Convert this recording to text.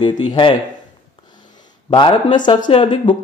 देती है। भारत में सबसे अधिक।